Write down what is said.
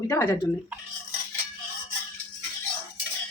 ভাজার জন্য।